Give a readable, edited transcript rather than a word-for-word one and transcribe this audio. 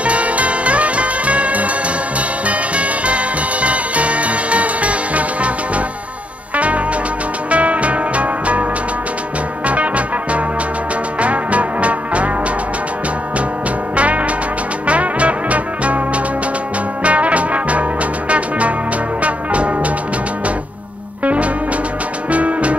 (no speech)